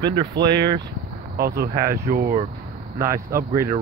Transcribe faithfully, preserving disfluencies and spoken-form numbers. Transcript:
Fender flares. Also has your nice upgraded